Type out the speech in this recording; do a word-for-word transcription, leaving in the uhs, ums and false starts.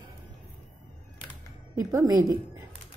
இப்போ மீதி.